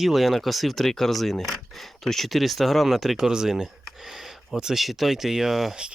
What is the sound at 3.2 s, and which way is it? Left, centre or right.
Speech, centre.